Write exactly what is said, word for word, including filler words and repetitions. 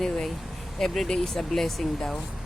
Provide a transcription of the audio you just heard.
Anyway, every day is a blessing daw.